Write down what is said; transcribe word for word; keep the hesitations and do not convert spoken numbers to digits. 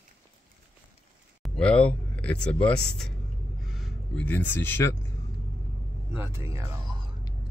Well, it's a bust. We didn't see shit. Nothing at all.